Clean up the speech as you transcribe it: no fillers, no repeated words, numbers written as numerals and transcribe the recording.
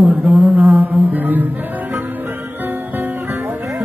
Gonna knock 'em dead.